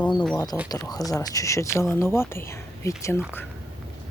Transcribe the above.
Зеленуватого трохи зараз чуть-чуть зеленуватий відтінок.